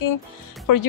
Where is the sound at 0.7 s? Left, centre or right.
Left.